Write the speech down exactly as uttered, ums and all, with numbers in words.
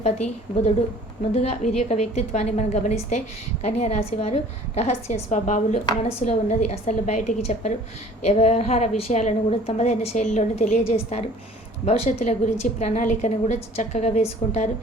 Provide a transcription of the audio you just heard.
పతి బుధుడు. ముందుగా వీరి యొక్క వ్యక్తిత్వాన్ని మనం గమనిస్తే కన్యా రాశి వారు రహస్య స్వభావులు. మనసులో ఉన్నది అసలు బయటికి చెప్పరు. వ్యవహార విషయాలను కూడా తమదైన శైలిలోనే తెలియజేస్తారు. భవిష్యత్తుల గురించి ప్రణాళికను కూడా చక్కగా వేసుకుంటారు.